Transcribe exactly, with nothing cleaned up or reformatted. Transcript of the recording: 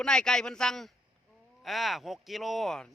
คุณนายไก่เพิ่นสั่ง เออหกกิโล